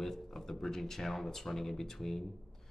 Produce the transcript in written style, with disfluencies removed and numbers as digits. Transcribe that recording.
Width of the bridging channel that's running in between.